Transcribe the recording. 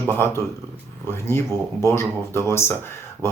Багато гніву Божого вдалося.